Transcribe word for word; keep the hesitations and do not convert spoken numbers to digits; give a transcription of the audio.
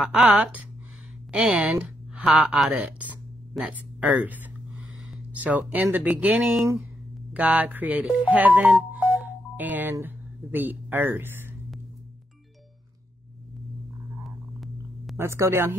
Ha'at and Ha'aretz. That's earth. So in the beginning, God created heaven and the earth. Let's go down here.